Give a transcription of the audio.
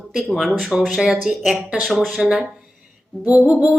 প্রত্যেক মানুষ সমস্যায় আছে, একটা সমস্যা নয়, বহু বহু।